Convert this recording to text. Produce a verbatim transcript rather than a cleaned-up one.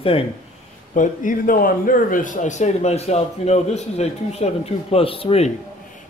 Thing. But even though I'm nervous, I say to myself, you know, this is a two seven two plus three.